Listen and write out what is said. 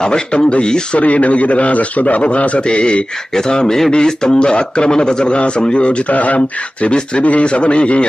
அவஷ்டம் த ஈஸ்வரேன விகிதகா சஸ்வத அவபாசதே யதா மேடீஸ்தம் ஆக்கிரமண பசவகா சம்யோஜிதாः த்ரிபிஸ்த்ரிபிः சவனைः.